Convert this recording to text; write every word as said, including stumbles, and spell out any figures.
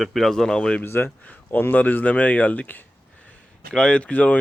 Birazdan havayı bize. Onları izlemeye geldik. Gayet güzel.